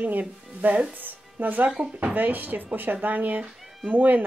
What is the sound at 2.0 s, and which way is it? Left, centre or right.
A woman's voice, right.